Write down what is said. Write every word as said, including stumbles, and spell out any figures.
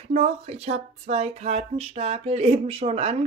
Noch, ich habe zwei Kartenstapel eben schon angeschaut.